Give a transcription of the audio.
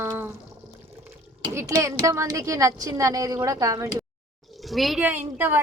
ఇట్లా ఎంతమందికి నచ్చింది అనేది కూడా కామెంట్. వీడియో ఇంతవరకు.